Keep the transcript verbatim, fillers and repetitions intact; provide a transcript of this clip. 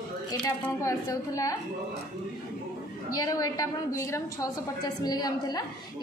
ଏଇଟା ଆପଣଙ୍କୁ ଆସିଯାଉଥିଲା ୟାର ୱେଟ୍ଟା ଆପଣଙ୍କୁ ଦୁଇ ଗ୍ରାମ ଛଅଶହ ପଚାଶ ମିଲିଗ୍ରାମ ଥିଲା।